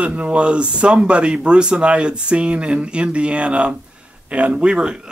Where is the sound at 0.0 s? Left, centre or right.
Right.